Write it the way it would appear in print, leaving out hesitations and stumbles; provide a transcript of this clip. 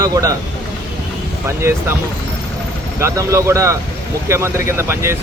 కూడా పనిచేస్తాము. గతంలో కూడా ముఖ్యమంత్రి కింద పనిచేసి.